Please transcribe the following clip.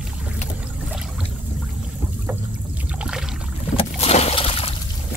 (no speech)